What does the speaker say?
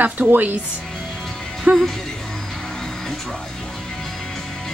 Toys. Get in and drive one.